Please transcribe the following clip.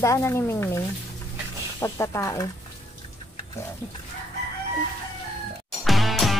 Daanan ni Mingming. Pagtatae. Saan?